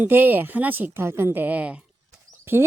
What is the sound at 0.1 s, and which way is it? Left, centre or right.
Speech, right.